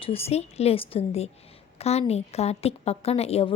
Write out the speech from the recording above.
చూసి లేస్తుంది. కానీ కార్తీక్ పక్కన ఎవరు.